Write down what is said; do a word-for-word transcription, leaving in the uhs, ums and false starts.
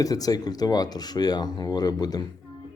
Цей культиватор, що я говорив, будемо.